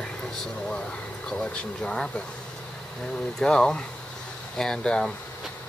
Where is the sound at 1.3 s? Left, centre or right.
Centre.